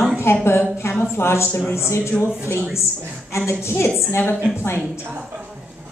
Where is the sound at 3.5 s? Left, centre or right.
Left.